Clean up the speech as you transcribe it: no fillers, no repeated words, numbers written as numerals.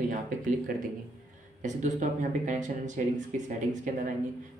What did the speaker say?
तो यहाँ पे क्लिक कर देंगे। जैसे दोस्तों आप यहाँ पे connection and sharings की सेटिंग्स के अंदर आएंगे।